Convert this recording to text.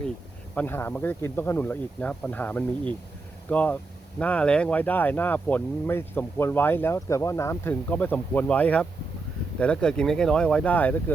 อีก ปัญหามันก็จะกินต้นขนุนเราอีกนะครับ ปัญหามันมีอีก ก็หน้าแล้งไว้ได้ หน้าฝนไม่สมควรไว้แล้วเกิดว่าน้ำถึงก็ไม่สมควรไว้ครับ แต่ถ้าเกิดกิ่งเล็กน้อยไว้ได้ถ้าเกิด